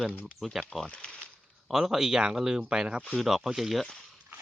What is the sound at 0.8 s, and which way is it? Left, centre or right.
Speech, centre.